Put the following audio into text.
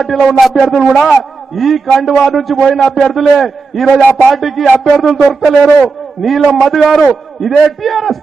పార్టీలో ఉన్న అభ్యర్థులు కూడా ఈ కండువా నుంచి పోయిన అభ్యర్థులే. ఈ రోజు ఆ పార్టీకి అభ్యర్థులు దొరకలేరు. నీలం మధు గారు ఇదే టీఆర్ఎస్.